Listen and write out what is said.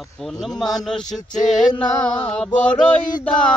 আপন মানুষ চেনা বড়ই।